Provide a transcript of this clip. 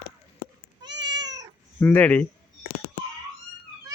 എന്തടി?